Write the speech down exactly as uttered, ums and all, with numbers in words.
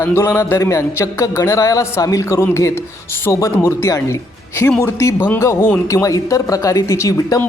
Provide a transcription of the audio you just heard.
आंदोलनादरम्यान चक्क गणरायाला सामील करून घेत सोबत मूर्ती आणली. ही मूर्ती भंग होऊन किंवा इतर प्रकारे तिची विटंबना.